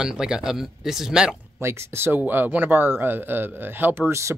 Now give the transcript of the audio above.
Like this is metal. Like, so one of our helpers,